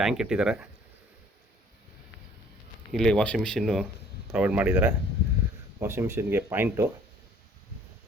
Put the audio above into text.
Tank ಇಟ್ಟಿದ್ದಾರೆ. ಇಲ್ಲಿ washing machine provide ಮಾಡಿದ್ದಾರೆ. Washing ಮಿಷಿನ್ಗೆ point.